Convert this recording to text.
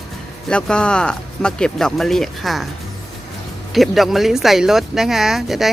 แล้วก็มาเก็บดอกมะลิค่ะ เก็บดอกมะลิใส่รถนะคะ จะได้